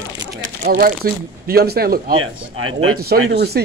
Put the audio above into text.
Okay. All right. So do you understand? Look, I'll wait to show you the receipt.